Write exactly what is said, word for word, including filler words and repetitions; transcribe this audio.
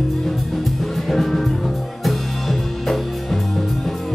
(no speech)